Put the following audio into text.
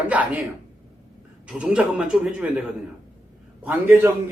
게 아니에요. 조정작업만 좀 해주면 되거든요. 관계정.